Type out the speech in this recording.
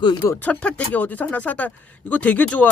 이거 철판떼기 어디서 하나 사다 이거 되게 좋아.